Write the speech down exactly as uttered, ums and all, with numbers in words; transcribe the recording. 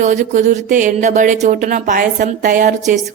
రోజు కుదిరితే ఎండబడే చోటున పాయసం తయారు చేసుకో.